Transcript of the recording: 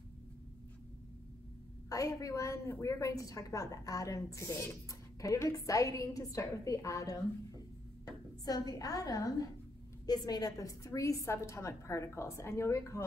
Hi everyone, we are going to talk about the atom today. Kind of exciting to start with the atom. So the atom is made up of three subatomic particles, and you'll recall